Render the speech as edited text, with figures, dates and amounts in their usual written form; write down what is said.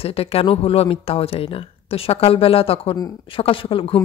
এটা কেন হলো আমি তাও জানি না। তো সকালবেলা তখন সকাল সকাল ঘুম।